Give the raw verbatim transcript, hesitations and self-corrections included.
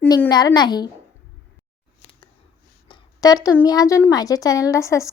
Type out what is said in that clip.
निघणार नाही. तर तुम्ही अजून माझ्या चॅनलला सबस्क्राईब.